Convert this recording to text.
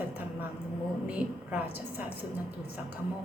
Saddhammaṃ munirājassa suṇantu saggamokkhadaṃ.